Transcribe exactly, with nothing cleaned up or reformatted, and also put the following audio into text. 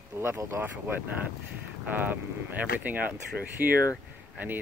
leveled off or whatnot. Um, everything out and through here. I need.